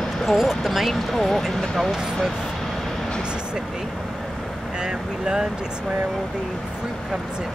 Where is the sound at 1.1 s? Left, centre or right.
Centre.